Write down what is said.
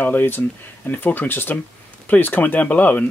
Power leads and the filtering system, please comment down below.